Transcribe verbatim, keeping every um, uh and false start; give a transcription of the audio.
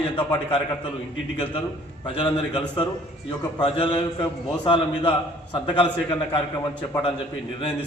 Janata party కార్యకర్తలు ఇంటింటికి వెళ్తారు, ప్రజలందరినీ కలుస్తారు. ఈ యొక్క ప్రజల యొక్క మోసాల మీద సంతకాల సేకరణ కార్యక్రమాన్ని చేపట్టాలని చెప్పి నిర్ణయం.